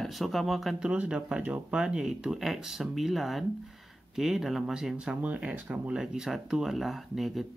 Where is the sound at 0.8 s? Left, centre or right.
Centre.